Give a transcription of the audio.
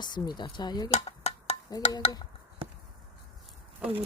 습니다. 자, 여기, 여기, 여기. 어이구.